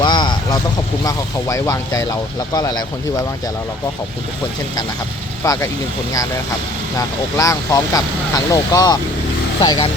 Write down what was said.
ว่าเราต้องขอบคุณมากเขาไว้วางใจเรา แล้วก็หลาย ๆ คนที่ไว้วางใจเราเราก็ขอบคุณทุกคนเช่นกันนะครับ ฝากกับอีกหนึ่งผลงานด้วยนะครับนะอกล่างพร้อมกับหางโหนกก็ ใส่กัน